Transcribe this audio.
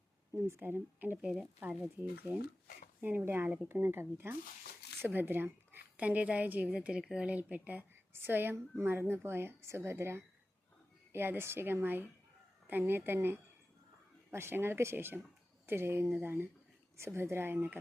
നമസ്കാരം, എന്റെ പേര് പാർവതി വിജയൻ. ഞാനിവിടെ ആലപിക്കുന്ന കവിത സുഭദ്ര. തന്റേതായ ജീവിത തിരക്കുകളിൽപ്പെട്ട് സ്വയം മറന്നുപോയ സുഭദ്ര യാദൃശ്ചികമായി തന്നെ തന്നെ വർഷങ്ങൾക്ക് ശേഷം തിരയുന്നതാണ് സുഭദ്ര എന്ന കവിത.